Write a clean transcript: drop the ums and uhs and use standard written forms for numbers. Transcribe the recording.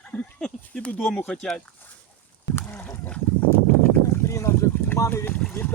І додому хотять. Бріна вже мамі.